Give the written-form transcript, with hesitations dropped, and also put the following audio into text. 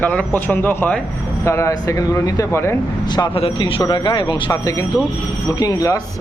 Colour পছন্দ হয় তারা সাইকেলগুলো নিতে পারেন 7300 টাকা, এবং সাথে কিন্তু লুকিং গ্লাস।